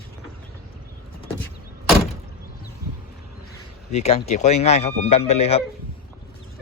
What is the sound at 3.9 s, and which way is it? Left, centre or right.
Speech, left.